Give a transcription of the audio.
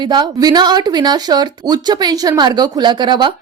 विना अट विना शर्त उच्च पेन्शन मार्ग खुला करावा.